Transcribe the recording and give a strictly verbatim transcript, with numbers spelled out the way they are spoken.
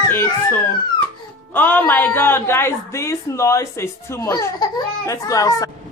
It's so, oh my god, guys, this noise is too much. Let's go outside.